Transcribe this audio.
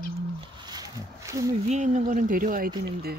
그러면 위에 있는 거는 내려와야 되는데.